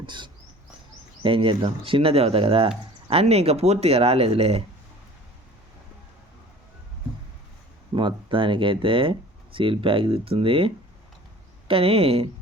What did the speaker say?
ఏం చేద్దాం, చిన్న దేవత కదా, అన్నీ ఇంకా పూర్తిగా రాలేదులే. మొత్తానికైతే సీల్ ప్యాక్ తీస్తుంది కానీ.